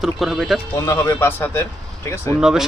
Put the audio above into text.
কতটুকু করে হবে এটা? ওড়না হবে 5 হাতের, ঠিক আছে? ওড়না হবে।